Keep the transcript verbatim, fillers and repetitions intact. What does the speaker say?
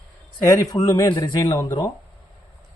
சேரீ ஃபுல்லுமே இந்த டிசைனில் வந்துடும்.